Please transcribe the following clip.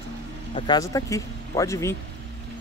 A casa tá aqui, pode vir.